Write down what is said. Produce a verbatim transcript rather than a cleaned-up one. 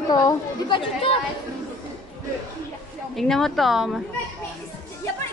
To. Tingnan mo to.